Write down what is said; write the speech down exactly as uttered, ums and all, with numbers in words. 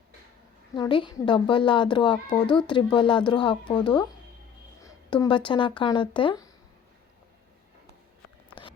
ನೋಡಿ, ಡಬಲ್ ಆದರೂ ಹಾಕ್ಬೋದು, ತ್ರಿಬಲ್ ಆದರೂ ಹಾಕ್ಬೋದು, ತುಂಬ ಚೆನ್ನಾಗಿ ಕಾಣುತ್ತೆ.